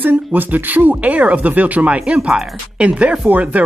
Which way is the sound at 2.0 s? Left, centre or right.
Right.